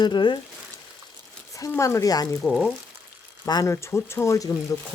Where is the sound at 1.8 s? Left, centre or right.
Left.